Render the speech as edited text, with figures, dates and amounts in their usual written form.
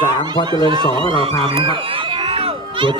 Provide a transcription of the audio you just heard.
3พรเจริญ2เราคามนะครับ เก็บ